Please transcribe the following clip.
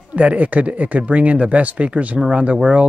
That it could bring in the best speakers from around the world.